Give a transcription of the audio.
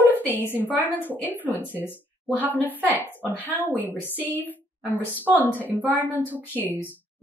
All of these environmental influences will have an effect on how we receive and respond to environmental cues.